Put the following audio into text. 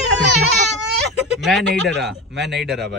मैं नहीं डरा, मैं नहीं डरा भाई।